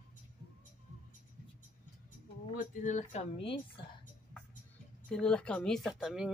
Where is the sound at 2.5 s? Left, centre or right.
Left.